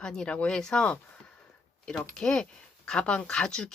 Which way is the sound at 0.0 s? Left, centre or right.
Centre.